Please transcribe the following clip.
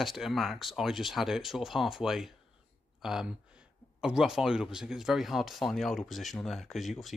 Test it at max, I just had it sort of halfway, a rough idle position. It's very hard to find the idle position on there because you obviously.